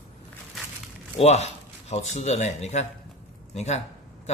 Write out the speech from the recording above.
哇，好吃的呢！你看，你看。